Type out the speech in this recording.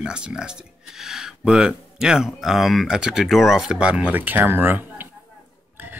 Nasty, nasty. But yeah, I took the door off the bottom of the camera.